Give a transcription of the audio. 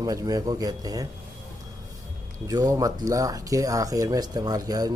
मजमे को कहते हैं जो मतला के आखिर में इस्तेमाल किया।